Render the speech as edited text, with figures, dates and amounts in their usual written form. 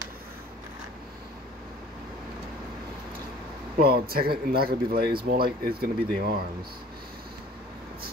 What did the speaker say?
Well, technically not gonna be the leg. It's more like it's gonna be the arms.